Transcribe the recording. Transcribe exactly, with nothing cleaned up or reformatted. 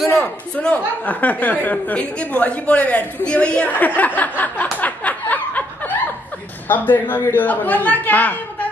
सुनो सुनो, इनकी बुआ जी बोले बैठ चुकी है भैया। अब देखना वीडियो में बनेगी। हाँ।